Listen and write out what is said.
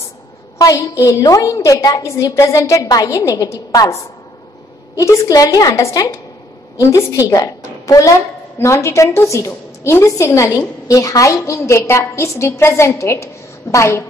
while a low in data is represented by a negative pulse. It is clearly understood in this figure. Polar non-return to zero. In this signaling, a high in data is represented by a